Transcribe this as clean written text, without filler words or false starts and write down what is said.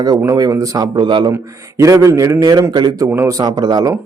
உணவை வந்து சாப்பிடுவதாலும், இரவில் நெடுநேரம் கழித்து உணவு சாப்பிட்றதாலும்.